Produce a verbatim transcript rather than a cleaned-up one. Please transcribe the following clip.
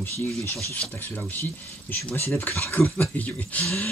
Aussi, j'ai cherché cet axe-là aussi, mais je suis moins célèbre que Barack Obama et Jung.